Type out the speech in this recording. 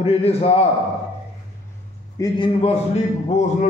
Radius r is inversely proportional.